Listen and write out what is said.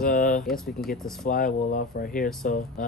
I guess we can get this flywheel off right here. So